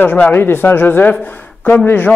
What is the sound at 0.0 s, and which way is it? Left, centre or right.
Speech, left.